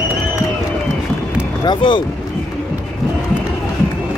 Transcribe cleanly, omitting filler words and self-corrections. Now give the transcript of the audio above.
Bravo.